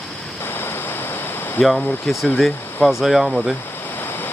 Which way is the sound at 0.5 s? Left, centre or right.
Left.